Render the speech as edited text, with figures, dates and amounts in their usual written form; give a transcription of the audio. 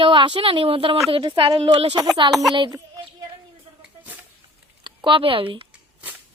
কেউ আসে না নিমন্ত্রণ মতো, একটু চালের লোলের সাথে চাল মিলাই। কবে হবে?